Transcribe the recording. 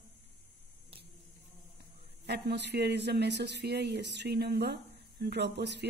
Atmosphere is the mesosphere, yes, 3 number. And troposphere.